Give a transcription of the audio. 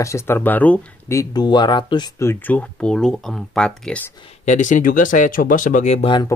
Resist terbaru di 274 guys. Ya, di sini juga saya coba sebagai bahan.